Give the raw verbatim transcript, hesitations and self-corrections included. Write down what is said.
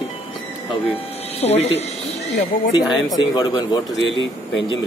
How we, we So what, will take. See, Yeah, but what will I am saying what about what really Panjim.